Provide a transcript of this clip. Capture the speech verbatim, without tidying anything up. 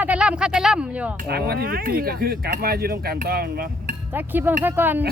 แต่ล่ำค่าแต่ล่ำอยู่ หลังวันที่สิบสี่ก็คือกลับมาอยู่ตรงกันต่อแมันบ่ จะคิดเบิ่งซะก่อน